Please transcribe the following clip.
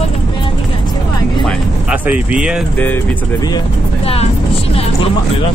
Nu mai. Asta e vie, de viță de vie? Da, și noi. Curma, nu era?